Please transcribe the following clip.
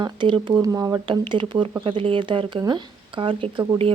திருப்பூர் மாவட்டம், திருப்பூர் பக்கத்துலேயே தான் இருக்குங்க. கார் கேட்கக்கூடிய.